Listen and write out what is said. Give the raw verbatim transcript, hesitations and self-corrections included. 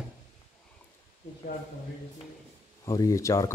ये चार कमरे। और ये चार।